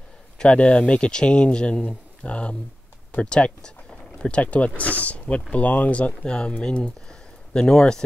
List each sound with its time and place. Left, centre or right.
0.4 s speech: left